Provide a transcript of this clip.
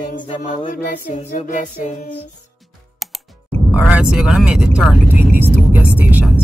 Them are we blessings, we blessings. Alright, so you're gonna make the turn between these two gas stations.